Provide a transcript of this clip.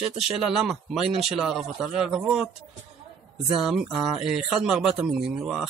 נשאלת השאלה למה? מה העניין של הערבות? הרי הערבות זה אחד מארבעת המינים, הוא.